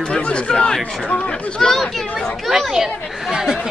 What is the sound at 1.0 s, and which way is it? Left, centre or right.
Speech, left.